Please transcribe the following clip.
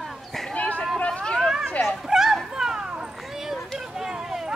Mniejsze kroczki róbcie.